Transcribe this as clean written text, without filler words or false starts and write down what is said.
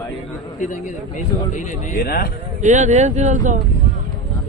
ಏ, ಅದೇನು ತಿನ್ನಲ್ತ.